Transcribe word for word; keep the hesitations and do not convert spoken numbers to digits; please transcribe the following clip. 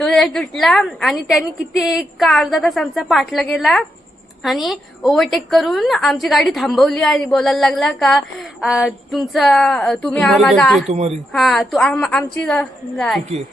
तो तुटला आणि त्यांनी किती एक का अर्धा तास आमचा पाठला गेला आणि ओव्हरटेक करून आमची गाडी थांबवली आणि बोलायला लागला का अं, तुमचा तुम्ही आम्हाला तुम्हारी गलती है, तुम्हारी. हा, तू आम- आमची गा- गाय. चुकी आहे.